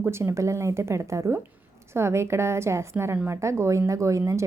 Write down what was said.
ముగ్గురు చిన్నపిల్లల్ని అయితే పెడతారు. సో అవే ఇక్కడ చేస్తున్నారనమాట. గోయిందా గోయిందా అని.